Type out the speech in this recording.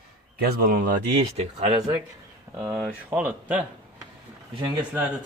Gaz ballonlarni yechdik. Qarasak, shu holatda. O'shanga sizlarni.